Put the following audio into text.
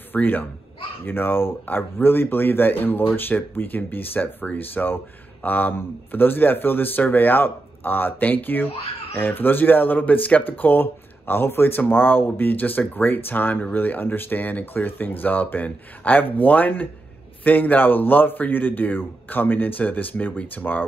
Freedom. You know, I really believe that in Lordship, we can be set free. So for those of you that fill this survey out, thank you. And for those of you that are a little bit skeptical, hopefully tomorrow will be just a great time to really understand and clear things up. And I have one thing that I would love for you to do coming into this midweek tomorrow.